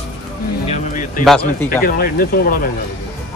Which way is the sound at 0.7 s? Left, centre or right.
Left.